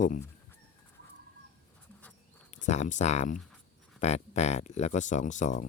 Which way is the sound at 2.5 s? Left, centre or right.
Left.